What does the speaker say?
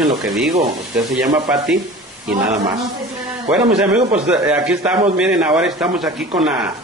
Lo que digo, usted se llama Pati y nada más. Bueno, mis amigos, pues aquí estamos, miren, ahora estamos aquí con la